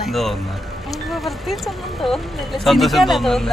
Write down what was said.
എന്താ തോന്നുന്നത്? പ്രത്യേകിച്ചൊന്നും തോന്നുന്നില്ല. സന്തോഷം തോന്നുന്നില്ല.